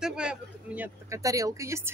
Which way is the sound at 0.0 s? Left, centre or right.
Centre.